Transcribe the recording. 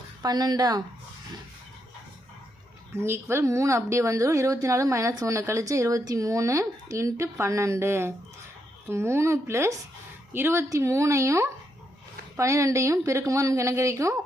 12ஆ? Equal மூணு அப்படியே வந்துடும். 24 மைனஸ் ஒன்று கழிச்சு 23 இன்ட்டு 12. இப்போ மூணு ப்ளஸ் 23ஐயும் 12ஐயும் பெருக்கும்போது நமக்கு என்ன கிடைக்கும்?